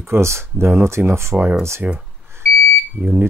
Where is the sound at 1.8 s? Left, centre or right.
Right.